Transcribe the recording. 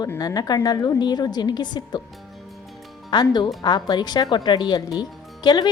ನನ್ನ ಕಣ್ಣಲ್ಲೂ ನೀರು ಜಿನುಗಿಸಿತ್ತು. ಅಂದು ಆ ಪರೀಕ್ಷಾ ಕೊಠಡಿಯಲ್ಲಿ ಕೆಲವೇ.